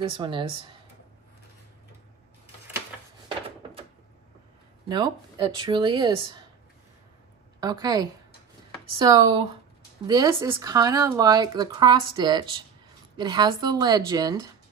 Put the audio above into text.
This one is. Nope, it truly is. Okay, so this is kind of like the cross stitch. It has the legend.